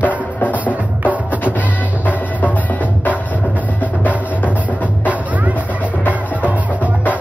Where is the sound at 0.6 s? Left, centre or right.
Right.